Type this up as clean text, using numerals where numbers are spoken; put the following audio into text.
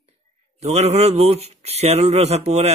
দোকানখনত বহুত share holder থাকিব পাৰে।